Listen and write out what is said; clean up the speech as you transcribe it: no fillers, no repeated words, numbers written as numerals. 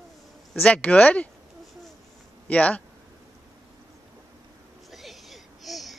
Is that good? Yeah.